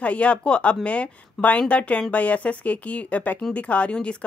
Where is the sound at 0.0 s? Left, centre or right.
Left.